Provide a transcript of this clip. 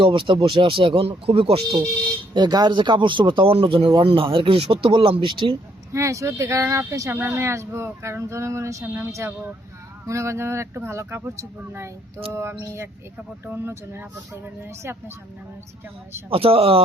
অবস্থা বসে আছে এখন, খুবই কষ্ট। গায়ের যে কাপড় চোপড় তা অন্যজনের রান্না, এর কিছু সত্য বললাম বৃষ্টি? হ্যাঁ সত্যি, কারণ আপনার সামনে আমি আসবো, কারণ জনগণের সামনে আমি যাব। মনে করেন যে আমার একটু ভালো কাপড় চোপড় নাই, তো আমি এই কাপড়টা অন্যজনের কাপড় থেকে নিয়ে আসি, আপনার সামনে আমি আসছি ক্যামেরার সামনে। আচ্ছা।